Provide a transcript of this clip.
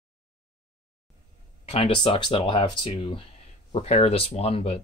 Kind of sucks that I'll have to repair this one, but